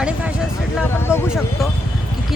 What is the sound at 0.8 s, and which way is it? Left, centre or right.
Speech, centre.